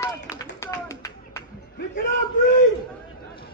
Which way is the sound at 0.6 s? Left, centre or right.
Centre.